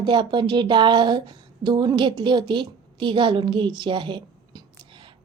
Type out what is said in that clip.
आपण जी डाळ धुवून घेतली होती ती घालून घ्यायची आहे.